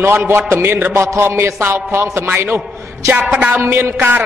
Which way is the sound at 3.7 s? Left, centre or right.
Right.